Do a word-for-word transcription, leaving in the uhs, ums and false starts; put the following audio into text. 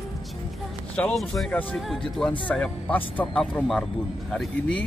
Shalom, saya kasih puji Tuhan, saya Pastor Avro Marbun. Hari ini